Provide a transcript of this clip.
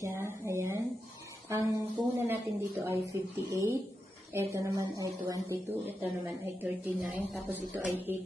Ayan. Ang puhunan natin dito ay 58. Ito naman ay 22. Ito naman ay 39. Tapos ito ay